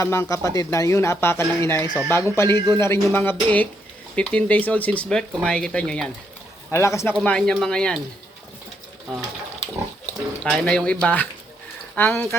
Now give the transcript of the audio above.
Mga kapatid na yung naapakan ng inay. So, bagong paligo na rin yung mga biik. 15 days old since birth, kung makikita nyo yan. Ang lakas na kumain niya mga yan. Oh. Kain na yung iba. Ang